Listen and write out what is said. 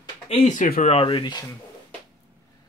Acer Ferrari Edition.